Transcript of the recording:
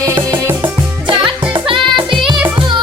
যতই ভাবি।